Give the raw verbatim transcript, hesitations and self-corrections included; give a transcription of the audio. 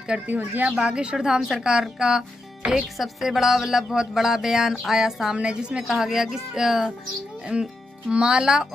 करती हूँ। जी हाँ, बागेश्वर धाम सरकार का एक सबसे बड़ा मतलब बहुत बड़ा बयान आया सामने, जिसमें कहा गया कि आ, माला।